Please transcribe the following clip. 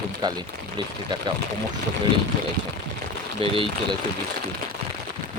কালী বৃষ্টিটা ক্রমশ বেড়েই চলেছে, বেড়েই চলেছে বৃষ্টি।